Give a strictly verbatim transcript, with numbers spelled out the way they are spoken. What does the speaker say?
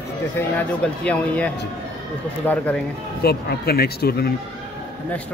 जैसे यहाँ जो गलतियाँ हुई हैं उसको सुधार करेंगे। तो अब आपका next tournament? Next.